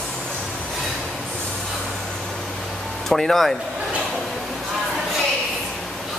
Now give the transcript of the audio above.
29.